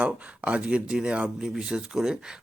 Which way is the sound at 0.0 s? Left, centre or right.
Centre.